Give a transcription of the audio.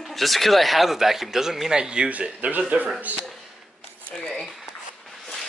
Just because I have a vacuum doesn't mean I use it. There's a difference. Okay.